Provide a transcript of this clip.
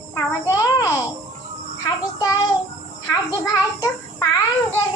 তাহলে হাতিটাই হাতি ভাই তো পান।